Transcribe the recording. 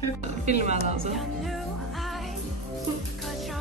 Filmer jeg deg også?